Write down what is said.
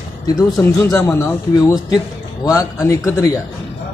तिथून समजून जा म्हणावं की व्यवस्थित वाग आणि एकत्र या.